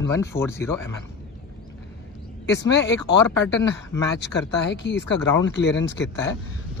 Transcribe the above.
1140 mm। इसमें एक और पैटर्न मैच करता है कि इसका ग्राउंड क्लियरेंस कितना है। तो